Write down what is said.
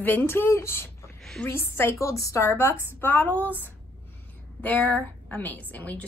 Vintage recycled Starbucks bottles. They're amazing. We just